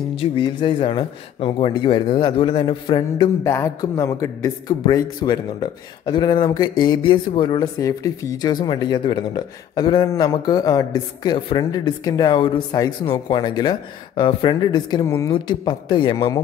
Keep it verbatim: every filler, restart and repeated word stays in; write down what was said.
Inch wheel സൈസാണ് നമുക്ക് വണ്ടിക്ക് വരുന്നത്. അതുപോലെ തന്നെ ഫ്രണ്ടും ബാക്കും നമുക്ക് ഡിസ്ക് ബ്രേക്സ് വരുന്നുണ്ട്. അതുപോലെ തന്നെ നമുക്ക് A B S പോലുള്ള സേഫ്റ്റി ഫീച്ചേഴ്സും വണ്ടിക്കകത്ത് വരുന്നുണ്ട്. അതുപോലെ തന്നെ നമുക്ക് ഡിസ്ക് ഫ്രണ്ട് ഡിസ്കിന്റെ ആ ഒരു സൈസ് നോക്കുവാണെങ്കിൽ ഫ്രണ്ട് ഡിസ്കിന് മുന്നൂറ്റി പത്ത് എം എമ്മും.